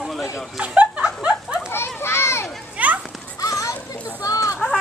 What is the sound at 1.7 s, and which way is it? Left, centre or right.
Children playing, left.